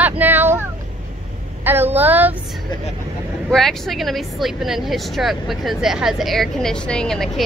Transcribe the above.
Up now at a Love's. We're actually going to be sleeping in his truck because it has air conditioning and the